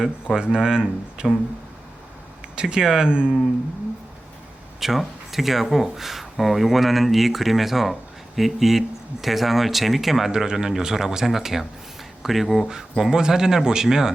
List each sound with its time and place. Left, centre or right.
0.0 s speech: centre
2.6 s speech: centre
4.8 s speech: centre